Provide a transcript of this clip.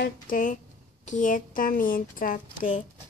Quédate quieta mientras te.